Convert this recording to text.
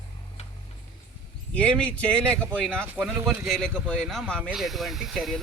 ఏమీ చేయలేకపోయినా, కొనుగోలు చేయలేకపోయినా మా మీద ఎటువంటి చర్యలు.